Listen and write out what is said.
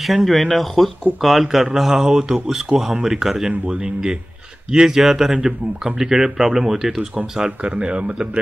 जो है ना खुद को कॉल कर रहा हो तो उसको हम रिकर्जन बोलेंगे। ये ज़्यादातर हम जब कॉम्प्लिकेटेड प्रॉब्लम होती है तो उसको हम सॉल्व करने मतलब।